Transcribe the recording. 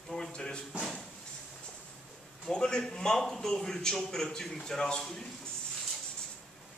Много интересно. Мога ли малко да увелича оперативните разходи?